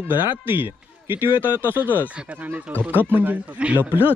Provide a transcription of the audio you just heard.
घरात ती किती वेळ तर तसंच गप गप म्हणजे लपलं.